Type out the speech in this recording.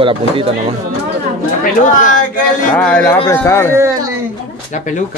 La puntita nomás. La peluca. Ay, qué lindo. Ah, la va a prestar. La peluca.